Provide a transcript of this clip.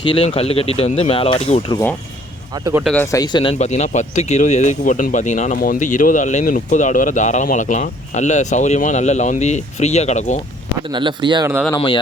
கீழேயும் கல் கட்டிட்டு வந்து மேலே வரைக்கும் விட்டுருக்கோம். ஆட்டு கொட்டகை சைஸ் என்னென்னு பார்த்தீங்கன்னா 10க்கு 20. எதுக்கு போட்டுன்னு பார்த்தீங்கன்னா நம்ம வந்து 20 ஆடுலேருந்து 30 ஆடு வரை தாராளமாக வளர்க்கலாம். நல்ல சௌரியமாக நல்ல லவந்தி ஃப்ரீயாக கிடக்கும். ஆடு நல்ல ஃப்ரீயாக கிடந்தால் தான் நம்ம.